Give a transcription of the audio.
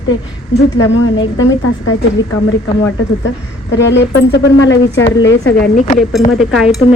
ते धुतल्यामुळे ना एकदम इथं असं काहीतरी रिकाम रिकाम वाटत होतं. तर या लेपनचं पण मला विचारले सगळ्यांनी की लेपनमध्ये काय तुम्ही.